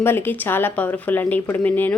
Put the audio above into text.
సింబల్కి చాలా పవర్ఫుల్ అండి. ఇప్పుడు నేను